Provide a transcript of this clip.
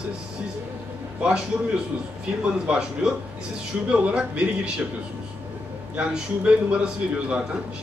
Siz başvurmuyorsunuz. Firmanız başvuruyor. Siz şube olarak veri giriş yapıyorsunuz. Yani şube numarası veriyor zaten.